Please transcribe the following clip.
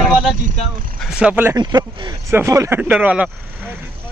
वाला जीता। सफलेंडर वाला।